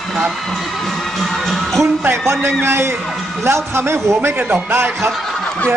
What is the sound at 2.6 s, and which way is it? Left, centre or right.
A man's voice, right.